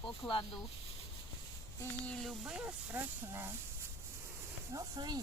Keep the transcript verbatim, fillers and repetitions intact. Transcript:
Покладу. Ти її любив страшне. Ну, що.